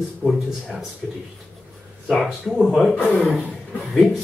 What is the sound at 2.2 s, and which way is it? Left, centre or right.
Speech, centre.